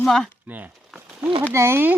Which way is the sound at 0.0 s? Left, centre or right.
Centre.